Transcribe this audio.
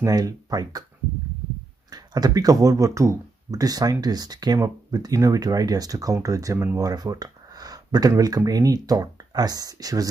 Snail Pike. At the peak of World War II, British scientists came up with innovative ideas to counter the German war effort. Britain welcomed any thought as she was